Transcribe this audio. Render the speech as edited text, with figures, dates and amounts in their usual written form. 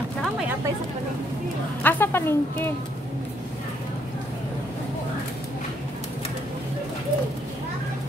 Naa may atay sa palengke. Asa palengke?